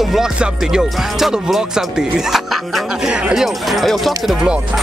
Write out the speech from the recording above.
Vlog something, yo. Tell the vlog something. Yo, talk to the vlog.